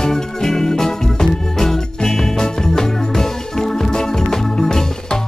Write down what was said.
(no speech)